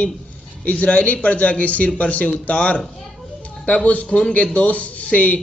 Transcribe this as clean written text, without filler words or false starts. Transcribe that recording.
Israeli प्रजा के सिर पर से उतार। तब उस खून के दोष से।